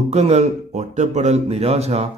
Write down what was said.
ദുഃഖങ്ങൾ, ഒറ്റപ്പെടൽ, നിരാശ.